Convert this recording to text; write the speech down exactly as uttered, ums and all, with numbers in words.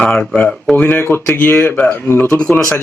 আর আহ, অভিনয় করতে গিয়ে আহ, নতুন কোনো।